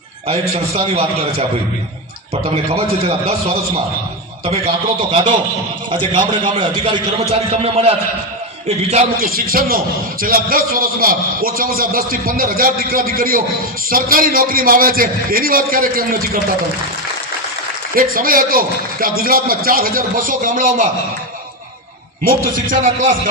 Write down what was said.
આ એક સંસ્થાની વાત કરે છે આ ભાઈ, પણ તમને ખબર છે, છેલ્લા 10 વર્ષમાં તમે એક આંકડો તો કાઢો. આજે ગામડે ગામડે અધિકારી કર્મચારી તમને મળ્યા છે. એક વિચાર મૂકે શિક્ષણનો, છેલ્લા 10 વર્ષમાં ઓછામાં ઓછા 10 થી 15 હજાર દીકરા દીકરીઓ સરકારી નોકરીમાં આવ્યા છે. એની વાત ક્યારે કેમ નથી કરતા તમે? એક સમય હતો કે આ ગુજરાતમાં 4200 ગામડાઓમાં મુફ્ત શિક્ષણના ક્લાસ.